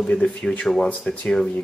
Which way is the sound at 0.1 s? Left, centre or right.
Centre.